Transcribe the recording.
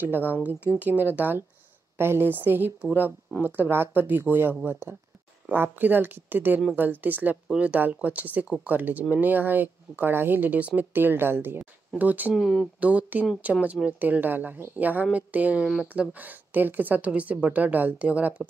लगाऊंगी, क्योंकि मेरा दाल पहले से ही पूरा मतलब रात भर भिगोया हुआ था। आपकी दाल कितनी देर में गलती, इसलिए आप पूरे दाल को अच्छे से कुक कर लीजिए। मैंने यहाँ एक कढ़ाई ले ली, उसमें तेल डाल दिया, 2-3 चम्मच मैंने तेल डाला है। यहाँ मैं तेल के साथ थोड़ी सी बटर डालती हूँ। अगर आपके